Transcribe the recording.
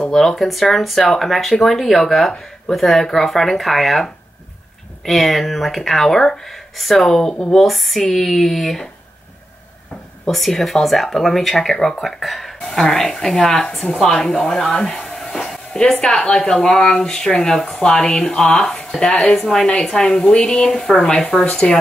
A little concerned, so I'm actually going to yoga with a girlfriend and Kaya in like an hour, so we'll see if it falls out, but let me check it real quick. All right, I got some clotting going on. I just got like a long string of clotting off. That is my nighttime bleeding for my first day.